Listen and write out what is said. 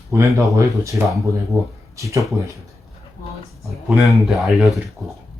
보낸다고 해도 제가 안 보내고 직접 보내셔야 돼요. 아, 진짜요? 보내는데 알려드릴 거고.